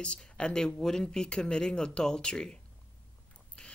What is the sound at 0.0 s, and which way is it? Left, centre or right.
Speech, left.